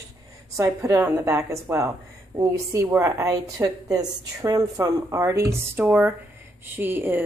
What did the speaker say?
So I put it on the back as well. And you see where I took this trim from Artie's store. She